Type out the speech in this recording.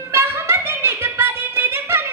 ബഹുമതി.